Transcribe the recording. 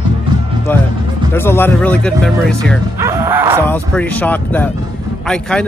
But there's a lot of really good memories here. So I was pretty shocked that I kind